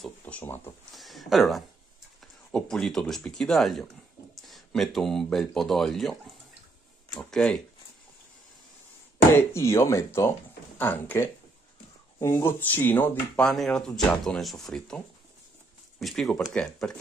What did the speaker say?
Tutto sommato. Allora, ho pulito due spicchi d'aglio, metto un bel po' d'olio, ok? E io metto anche un goccino di pane grattugiato nel soffritto. Vi spiego perché.